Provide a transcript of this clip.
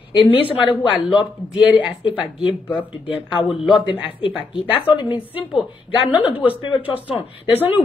It means somebody who I love dearly as if I gave birth to them. I will love them as if I gave. That's all it means. Simple. Got nothing to do with spiritual son. There's only